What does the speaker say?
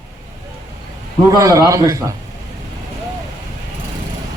Kurugondla Ramakrishna.